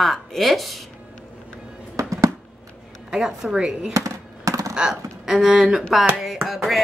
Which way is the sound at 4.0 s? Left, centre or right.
Right.